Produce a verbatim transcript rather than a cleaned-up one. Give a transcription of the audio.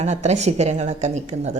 അത്രയും ശിഖരങ്ങളൊക്കെ നിൽക്കുന്നത്.